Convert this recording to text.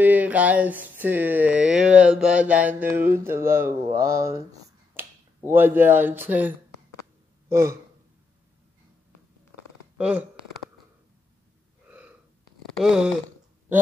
You guys to hear, but I knew the was. What did I say?